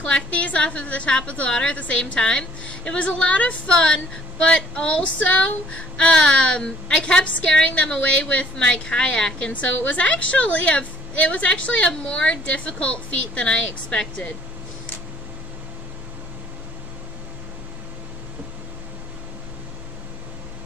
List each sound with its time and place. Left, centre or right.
0.0 s a woman's voice: left
3.7 s a woman's voice: centre
5.9 s a woman's voice: centre
9.5 s a woman's voice: left